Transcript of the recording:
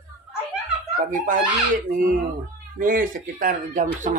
Pagi-pagi nih sekitar jam setengah.